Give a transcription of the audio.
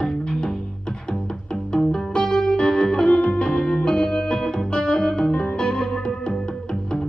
(no speech)